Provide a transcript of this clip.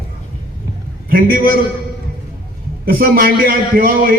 खंडीवर कसं मांडी आड ठेवावं.